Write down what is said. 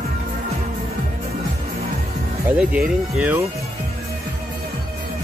Are they dating? Ew.